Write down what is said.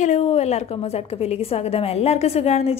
Hello, എല്ലാവർക്കും Mozart കഫേയിലേക്ക് സ്വാഗതം. എല്ലാവർക്കും സുഖമാണെന്ന്.